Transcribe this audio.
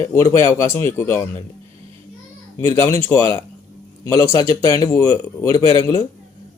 ఓడిపోయే అవకాశం ఎక్కువగా ఉందండి. మీరు గమనించుకోవాలా. మళ్ళీ ఒకసారి చెప్తానండి ఓడిపోయే రంగులు.